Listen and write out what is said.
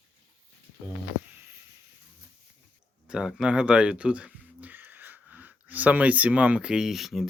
Так, нагадаю, тут самиці мамки їхні.